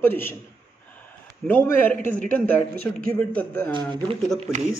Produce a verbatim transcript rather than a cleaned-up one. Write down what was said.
Position. Nowhere it is written that we should give it the, uh, give it to the police.